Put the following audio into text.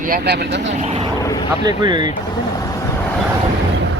या टायमाला तसं. आपले एक व्हिडिओ.